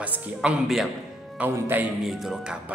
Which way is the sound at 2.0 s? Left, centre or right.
Centre.